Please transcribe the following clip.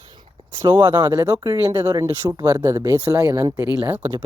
ஸ்லோவாக தான். அதில் ஏதோ கீழேருந்து ஏதோ 2 ஷூட் வருது. அது பேஸிலாக என்னன்னு தெரியல, கொஞ்சம்.